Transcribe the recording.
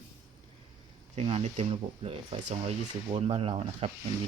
ใช้งานได้เต็มระบบเลยไฟ 220 โวลต์บ้านเรานะครับมันมี